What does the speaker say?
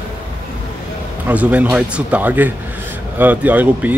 Also wenn heutzutage die